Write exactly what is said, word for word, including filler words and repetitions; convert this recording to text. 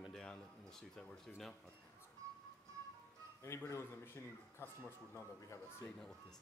Coming down, and we'll see if that works too. No? Okay. Anybody who's in the machining, customers would know that we have a C M M. They know what this.